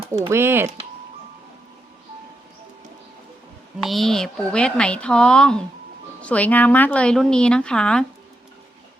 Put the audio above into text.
ปู่เวท นี่ปู่เวทไหมทอง สวยงามมากเลยรุ่นนี้นะคะ